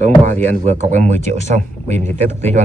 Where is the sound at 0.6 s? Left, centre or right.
Centre.